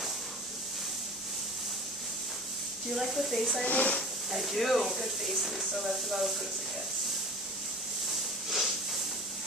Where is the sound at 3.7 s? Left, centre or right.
Left.